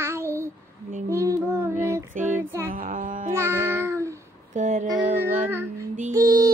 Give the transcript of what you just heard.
लिंबोणीचे झाड, करवंदी.